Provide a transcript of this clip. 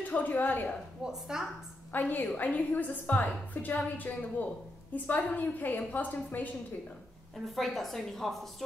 Told you earlier. What's that? I knew he was a spy for Germany during the war. He spied on the UK and passed information to them. I'm afraid that's only half the story.